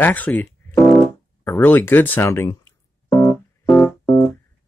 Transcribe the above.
Actually, a really good sounding.